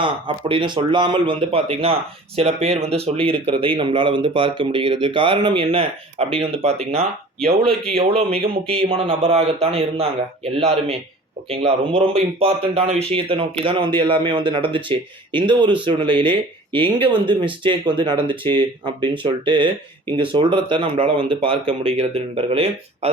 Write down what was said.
அப்படின்னு சொல்லாமல் வந்து பார்த்தீங்கன்னா சில பேர் வந்து சொல்லி இருக்கிறதை நம்மளால வந்து பார்க்க முடிகிறது. காரணம் என்ன அப்படின்னு வந்து பார்த்தீங்கன்னா, எவ்வளோக்கு எவ்வளோ மிக முக்கியமான நபராகத்தானே இருந்தாங்க எல்லாருமே. ஓகேங்களா? ரொம்ப ரொம்ப இம்பார்ட்டண்ட்டான விஷயத்தை நோக்கி தானே வந்து எல்லாமே வந்து நடந்துச்சு. இந்த ஒரு சூழ்நிலையிலே எங்கே வந்து மிஸ்டேக் வந்து நடந்துச்சு அப்படின்னு சொல்லிட்டு இங்கே சொல்கிறத நம்மளால வந்து பார்க்க முடிகிறது நண்பர்களே.